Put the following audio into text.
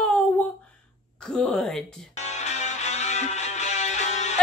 Good.